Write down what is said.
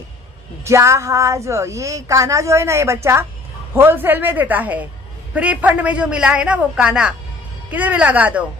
जहाज। ये काना जो है ना, ये बच्चा होलसेल में देता है, फ्री फंड में जो मिला है ना वो काना किधर भी लगा दो।